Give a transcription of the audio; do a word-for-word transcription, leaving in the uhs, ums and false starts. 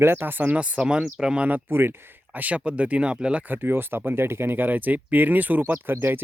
सगळ्या तासांना समान प्रमाणात पुरेल अशा पद्धतीनं आपल्याला खत व्यवस्थापन त्या ठिकाणी करायचं आहे. पेरणी स्वरूपात खत द्यायचं.